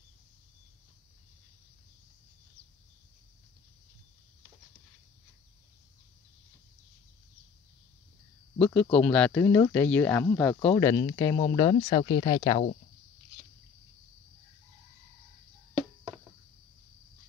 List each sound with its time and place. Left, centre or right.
8.5 s speech: centre